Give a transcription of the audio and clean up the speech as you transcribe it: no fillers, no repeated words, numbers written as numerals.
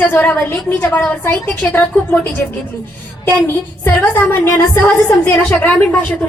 जोरावर, लेखणीच्या बळावर साहित्य क्षेत्रात खूप मोठी झेप घेतली. त्यांनी सर्वसामान्यांना सहज समजेल अशा ग्रामीण भाषेतून.